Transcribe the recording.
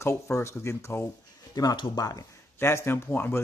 Coat first, because it's getting cold. Then my toboggan. That's the important. I'm really.